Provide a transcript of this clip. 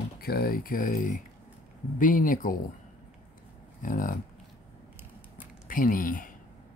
K, K, B nickel and a penny.